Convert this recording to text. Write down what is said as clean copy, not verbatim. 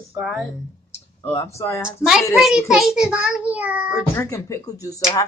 Subscribe. Oh, I'm sorry. I have to say this My pretty because face is on here. We're drinking pickle juice, so I have